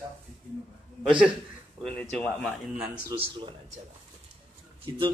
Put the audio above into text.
Waduh, ini cuma mainan seru-seruan aja lah. Gitu.